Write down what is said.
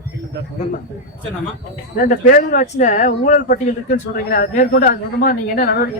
இந்த பேரூராட்சியில ஊழல் பட்டியல் இருக்குன்னு சொல்றீங்களே, அது மேற்கொண்டு அது சொந்தமா நீங்க என்ன நடவடிக்கை?